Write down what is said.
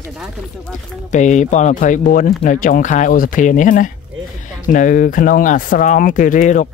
2024នៅចុងខែឧសភានេះណានៅក្នុងអាស្រមគិរីរុក្ខ។